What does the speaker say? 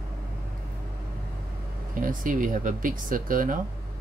Can you see we have a big circle now?